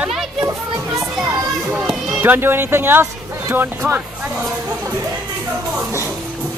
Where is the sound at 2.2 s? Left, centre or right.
Right.